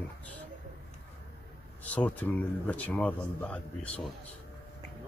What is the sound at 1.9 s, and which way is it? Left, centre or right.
Speech, centre.